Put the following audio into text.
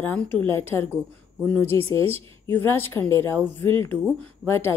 To let her go. Gunnuji says, Yuvraj Khanderao will do what I